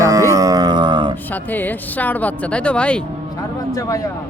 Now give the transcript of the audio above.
সাথে ষাঁড় বাচ্চা, তাই তো ভাই? ষাঁড় বাচ্চা ভাইয়া।